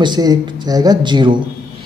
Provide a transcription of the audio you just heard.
में से एक जाएगा 0।